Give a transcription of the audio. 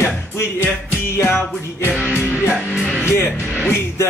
We the FBI, we the FBI. Yeah, we the